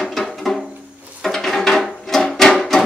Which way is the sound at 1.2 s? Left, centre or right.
Centre.